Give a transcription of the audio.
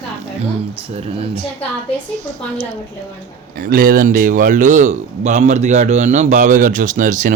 ఆపాడు. సరేనండి. వచ్చాక ఆపేసి ఇప్పుడు పనులు అవ్వట్లేవు అంట. లేదండి, వాళ్ళు బామ్మర్ది గాడు అను బాబాయ్ గారు చూస్తున్నారు సినిమా.